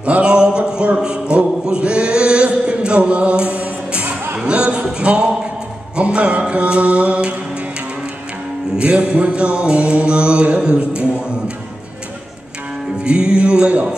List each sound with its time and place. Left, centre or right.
0.0 s a sound: right
4.4 s music: right
4.9 s a sound: right
5.9 s music: right
8.7 s music: right
13.0 s music: centre